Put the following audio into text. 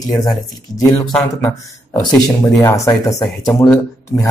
Clear झाले असेल की जे लोक सांगतात ना सेशनमध्ये असं आहे तसं आहे, ह्याच्यामुळे तुम्ही.